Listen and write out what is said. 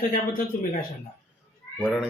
तर त्याबद्दल तुम्ही काय सांगा? वरण.